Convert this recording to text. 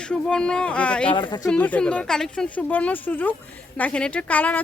সুবর্ণ এই সুন্দর সুন্দর কালেকশন, সুবর্ণ সুযোগ। দেখেন এটা কালার।